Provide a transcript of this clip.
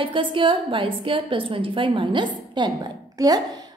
का square y square plus 25 minus 10y। Clear?